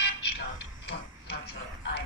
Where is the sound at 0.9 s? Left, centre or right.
Left.